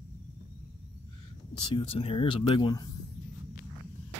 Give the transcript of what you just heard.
Let's see what's in here. Here's a big one.